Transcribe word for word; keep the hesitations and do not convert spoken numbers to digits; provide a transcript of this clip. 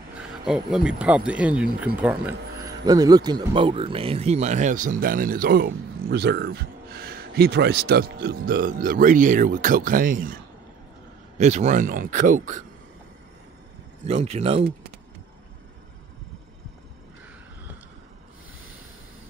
Oh, let me pop the engine compartment. Let me look in the motor, man. He might have some down in his oil reserve. He probably stuffed the, the, the radiator with cocaine. It's run on coke. Don't you know?